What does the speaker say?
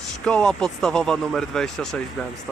Szkoła podstawowa numer 26 w Białymstoku.